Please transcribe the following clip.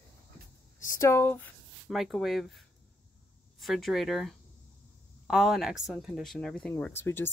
Stove, microwave, refrigerator, all in excellent condition. Everything works. We just